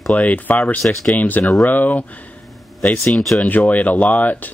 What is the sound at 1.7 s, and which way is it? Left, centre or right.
Speech, left.